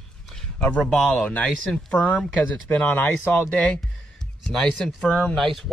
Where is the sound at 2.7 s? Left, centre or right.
Left.